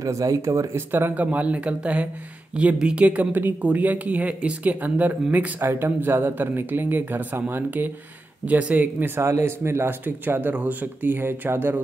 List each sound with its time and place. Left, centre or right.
0.0 s speech: right
0.7 s speech: right
1.1 s speech: right
5.6 s speech: right
9.4 s speech: right
10.0 s speech: right